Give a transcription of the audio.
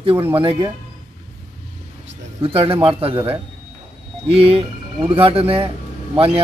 ಪ್ರತಿಯೊಂದು ಮನೆಗೆ ವಿತರಣೆ ಮಾಡ್ತಾ ಇದ್ದಾರೆ. ಈ ಉದ್ಘಾಟನೆ ಮಾನ್ಯ.